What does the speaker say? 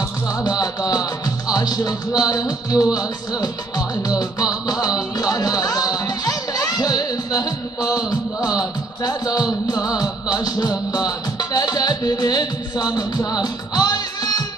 Karadan, aşıkların yuvası ayrılmam Ankara'dan. Ne köyünden bağından, ne dağından taşından, ne de bir insanından.